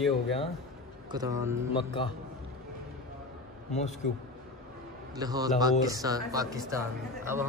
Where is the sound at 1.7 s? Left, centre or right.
Centre.